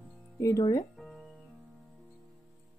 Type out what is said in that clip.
এইদৰে।